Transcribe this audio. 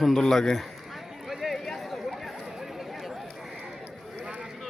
সুন্দর লাগে।